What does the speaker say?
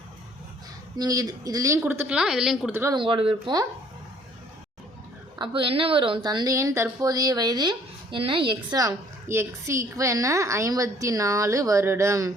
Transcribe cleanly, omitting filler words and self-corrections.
நீங்கள் இதுலேயும் கொடுத்துக்கலாம், இதுலேயும் கொடுத்துக்கலாம், அது உங்களோட விருப்பம். அப்போ என்ன வரும்? தந்தையின் தற்போதைய வயது என்ன? எக்ஸா எக்ஸ் ஈக்குவல் என்ன? 54 வருடம்.